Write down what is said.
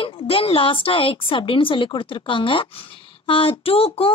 தென் லாஸ்ட்டாக எக்ஸ் அப்படின்னு சொல்லி கொடுத்துருக்காங்க. 2க்கும்.